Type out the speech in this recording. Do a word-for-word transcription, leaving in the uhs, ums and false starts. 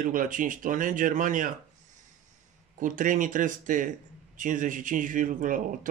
Cinci tone, Germania cu trei mii trei sute cincizeci și cinci virgulă opt.